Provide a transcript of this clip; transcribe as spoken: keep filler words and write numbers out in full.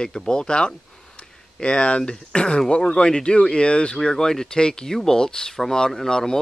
Take the bolt out. And what we're going to do is we are going to take U-bolts from an automotive.